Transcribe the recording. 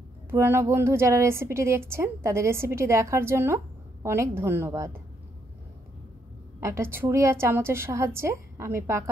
পুরানো বন্ধু যারা রেসিপিটি দেখছেন তাদের রেসিপিটি দেখার জন্য অনেক ধন্যবাদ। একটা ছুরি আর চামচের সাহায্যে আমি পাকা